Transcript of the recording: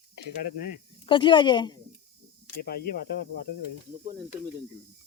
ते काढत नाही. कसली भाजी आहे? ते पाहिजे वाटा वाटायचं पाहिजे. नको, नंतर मी देईन तुला.